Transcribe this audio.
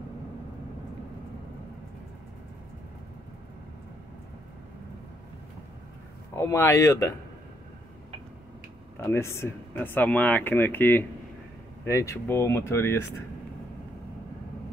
Olha o Maeda. Tá nessa máquina aqui. Gente boa, motorista.